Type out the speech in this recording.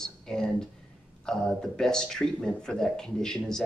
And the best treatment for that condition is